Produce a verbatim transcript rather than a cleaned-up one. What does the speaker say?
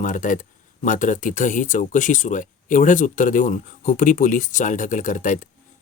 मारतायत. मात्र तिथंही चौकशी सुरू आहे एवढंच उत्तर देऊन हुपरी पोलीस चालढकल करतायत.